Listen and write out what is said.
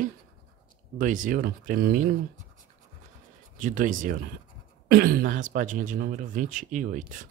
2 euros, prêmio mínimo de 2 euros. Na raspadinha de número 28.